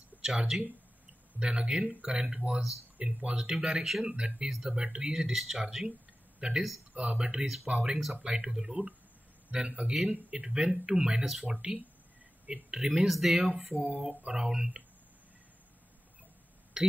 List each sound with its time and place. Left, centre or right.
0.2 s a man's voice: centre
3.3 s a man's voice: centre
4.5 s speech: centre
4.7 s speech: centre
6.4 s a man's voice: centre
13.7 s a sound: left
14.2 s speech: centre
16.8 s a sound: centre